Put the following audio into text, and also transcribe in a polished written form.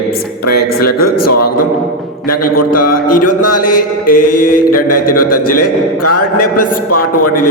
ട്രാക്സിലേക്ക് സ്വാഗതം. ഞങ്ങൾ കൊടുത്ത 24/7/2025 കാർഡിനെ പ്ലസ് പാർട്ട് 1-ലെ.